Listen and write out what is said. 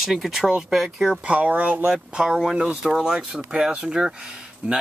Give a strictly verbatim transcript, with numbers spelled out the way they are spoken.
Controls back here, power outlet, power windows, door locks for the passenger.